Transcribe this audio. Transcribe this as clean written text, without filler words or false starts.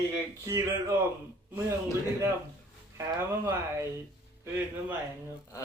ก็ขี่รถอ้อมเมืองบุรีรัมย์หามาใหม่เอิ้นมาใหม่ครับ